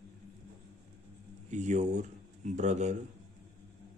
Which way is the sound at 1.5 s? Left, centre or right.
Right.